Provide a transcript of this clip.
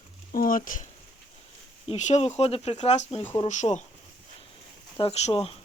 От. І все виходить прекрасно і хорошо. Так що.